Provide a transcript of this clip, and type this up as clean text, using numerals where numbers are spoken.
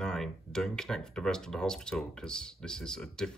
Don't connect with the rest of the hospital because this is a different.